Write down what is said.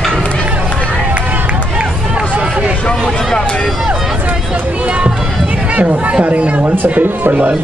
Come on, Sophia. Show them what you got, babe. Batting number 1, Sophia for Love.